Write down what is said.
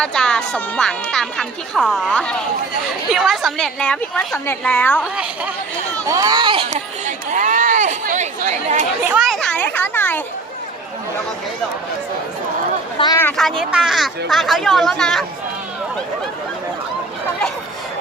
ก็จะสมหวังตามคำที่ขอ พี่อ้วนสำเร็จแล้ว พี่อ้วนสำเร็จแล้ว พี่อ้วนถ่ายให้เขาหน่อย มาคราวนี้ตาเขาโยนแล้วนะ สำเร็จ。